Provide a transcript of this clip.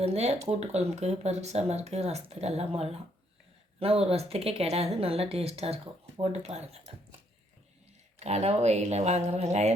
வந்து கூட்டு குழம்புக்கு, பருப்பு சாம்பாருக்கு, ரசத்துக்கு எல்லாம் போடலாம். ஆனால் ஒரு வருஷத்துக்கே கெடாது, நல்லா டேஸ்ட்டாக இருக்கும். போட்டு பாருங்கள். கடை வழியில் வாங்குகிற வெங்காயம்.